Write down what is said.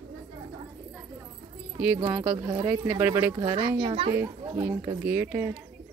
ये गांव का घर है, इतने बड़े बड़े घर हैं यहाँ पे। ये इनका गेट है।